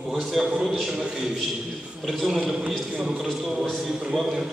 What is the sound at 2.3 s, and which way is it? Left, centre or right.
Speech, centre.